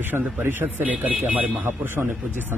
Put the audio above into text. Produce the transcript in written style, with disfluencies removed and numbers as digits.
विश्व हिंदू परिषद से लेकर के हमारे महापुरुषों ने, पूज्य।